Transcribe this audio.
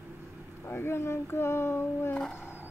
We're gonna go with.